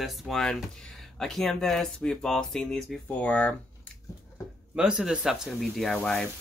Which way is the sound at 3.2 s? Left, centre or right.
Left.